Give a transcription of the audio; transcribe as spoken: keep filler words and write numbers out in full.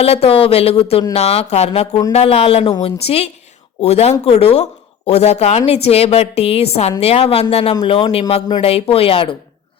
లతో వెలుగుతున్న కర్ణకుండలాలను ఉంచి ఉదంకుడు ఉదకాన్ని చేబట్టి సంధ్యావందనంలో నిమగ్నుడైపోయాడు.